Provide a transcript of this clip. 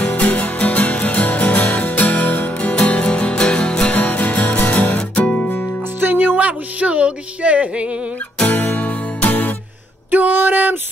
I seen you out with Sugar Shane, doing them.